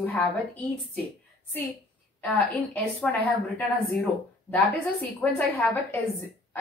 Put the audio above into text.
You have at each state. See, in S1 I have written a 0. That is a sequence I have at S.